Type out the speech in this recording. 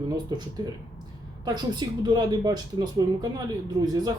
94. Так що всіх буду радий бачити на своєму каналі. Друзі, заходьте.